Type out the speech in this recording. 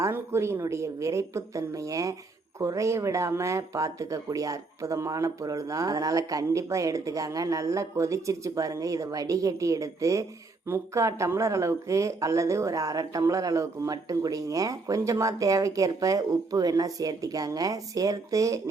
ஆண்குறியினுடைய விரைப்புத்தன்மையை குறைய விடாமல் பார்த்துக்கக்கூடிய அற்புதமான பொருள் தான். அதனால் கண்டிப்பாக எடுத்துக்காங்க. நல்லா கொதிச்சிருச்சு பாருங்கள். இதை வடிகட்டி எடுத்து 3/4 டம்ளர் அளவுக்கு அல்லது ஒரு அரை டம்ளர் அளவுக்கு மட்டும் குடிங்க. கொஞ்சமாக தேவைக்கேற்ப உப்பு வேணால் சேர்த்திக்காங்க. சேர்த்து